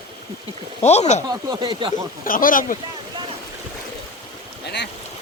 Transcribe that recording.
ஓம்டா. Cover. என்ன?